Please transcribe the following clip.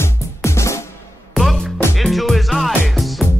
Look into his eyes.